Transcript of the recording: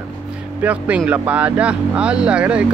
Perting lapada. Ala kada.